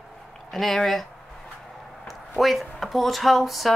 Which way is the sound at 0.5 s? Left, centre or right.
Centre.